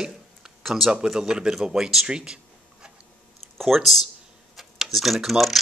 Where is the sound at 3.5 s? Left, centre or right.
Centre.